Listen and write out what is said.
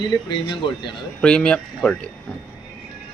ഇതിൽ പ്രീമിയം ക്വാളിറ്റിയാണ്. Premium quality.